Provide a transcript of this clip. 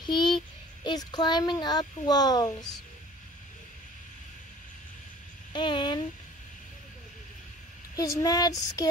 He is climbing up walls. And his mad skill.